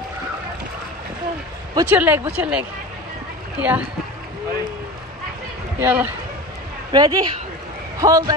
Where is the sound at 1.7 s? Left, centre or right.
Centre.